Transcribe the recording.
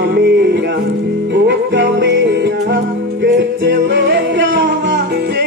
Okamenga, Gitel okama.